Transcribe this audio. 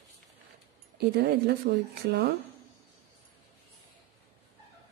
இதை இதில் சொருகிக்கலாம்.